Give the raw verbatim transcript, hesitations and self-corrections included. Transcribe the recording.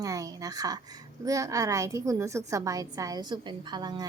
ไงนะคะ เลือกอะไรที่คุณรู้สึกสบายใจ รู้สึกเป็นพลังงาน